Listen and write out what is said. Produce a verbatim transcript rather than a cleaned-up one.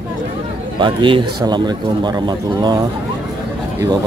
Pagi, assalamualaikum warahmatullahi wabarakatuh.